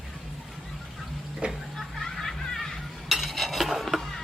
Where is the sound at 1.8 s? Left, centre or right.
Centre.